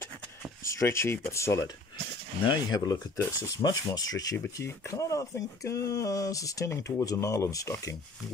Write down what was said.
Stretchy but solid. Now you have a look at this. It's much more stretchy, but you kind of think this is tending towards a nylon stocking.